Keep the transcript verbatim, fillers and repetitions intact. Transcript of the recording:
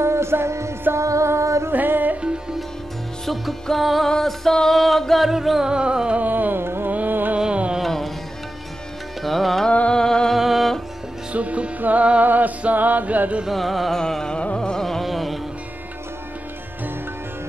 संसार है सुख का सागर राम, हाँ, सुख का सागर राम।